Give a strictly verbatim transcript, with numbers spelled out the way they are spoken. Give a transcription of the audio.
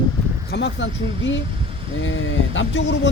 감악산 줄기, 에, 남쪽으로.